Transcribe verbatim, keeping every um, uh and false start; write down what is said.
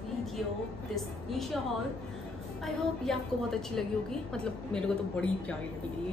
Video, this Nytia haul. I hope ये आपको बहुत अच्छी लगी होगी, मतलब मेरे को तो बड़ी प्यारी लगी।